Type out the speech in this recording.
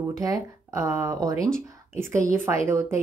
Fruit है orange, इसका ये फ़ायदा होता है।